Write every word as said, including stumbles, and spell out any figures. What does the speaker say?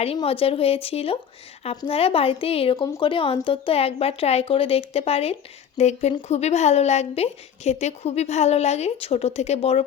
ভারী মজার হয়েছিল। আপনারা বাড়িতে এরকম করে অন্তত একবার ট্রাই করে দেখতে পারেন, দেখবেন খুবই ভালো লাগবে, খেতে খুবই ভালো লাগে, ছোট থেকে বড়।